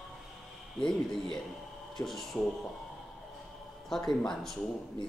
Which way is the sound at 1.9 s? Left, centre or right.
Centre.